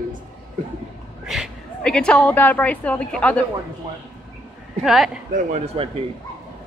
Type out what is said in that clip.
I can tell all about it, Bryson. All the One just went. What? That one just went pee.